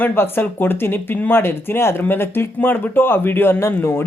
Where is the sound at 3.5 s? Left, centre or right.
Left.